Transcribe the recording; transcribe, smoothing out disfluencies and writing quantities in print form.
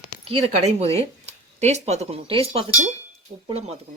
கீரை கடையும் போதே டேஸ்ட் பார்த்துக்கணும். டேஸ்ட் பார்த்துட்டு உப்புலாம் பார்த்துக்கணும்.